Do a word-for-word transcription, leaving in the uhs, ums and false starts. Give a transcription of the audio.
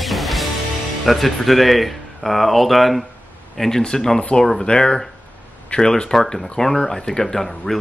That's it for today. Uh, all done. Engine sitting on the floor over there. Trailer's parked in the corner. I think I've done a really